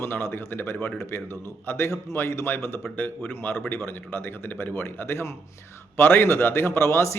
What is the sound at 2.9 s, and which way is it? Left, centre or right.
A man's voice, left.